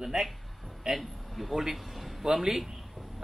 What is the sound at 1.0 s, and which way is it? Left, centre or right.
Speech, centre.